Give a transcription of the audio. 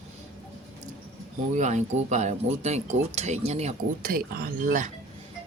မိုးရွာရင်ကိုးပါတယ်မိုးသိမ့်ကိုးထိတ်ညနေကကိုးထိတ်အားလာ။